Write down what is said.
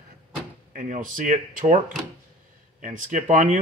And you'll see it torque and skip on you.